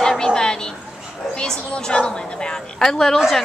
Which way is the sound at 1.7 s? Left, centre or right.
Left.